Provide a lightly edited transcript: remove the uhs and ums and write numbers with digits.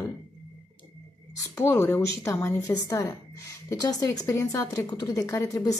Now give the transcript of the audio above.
Sporul, reușita, manifestarea. Deci asta e o experiență a trecutului de care trebuie să